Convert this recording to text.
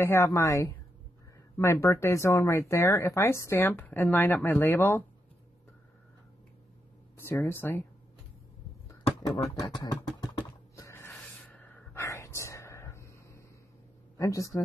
I have my birthday zone right there. If I stamp and line up my label, seriously, it worked that time. All right. I'm just going to